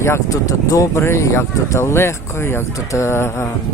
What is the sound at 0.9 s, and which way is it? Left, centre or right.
Speech, left.